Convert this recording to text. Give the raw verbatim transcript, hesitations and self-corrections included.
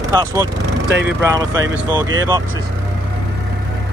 That's what David Brown are famous for, gearboxes.